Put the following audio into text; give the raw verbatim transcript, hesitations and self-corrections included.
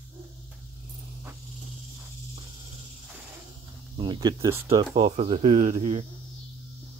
Let me get this stuff off of the hood here.